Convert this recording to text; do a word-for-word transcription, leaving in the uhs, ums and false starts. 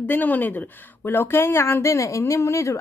denominator. ولو كان عندنا ال numerator.